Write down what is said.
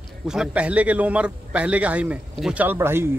उसमें पहले के लो में पहले के हाई में वो चाल बढ़ाई हुई है।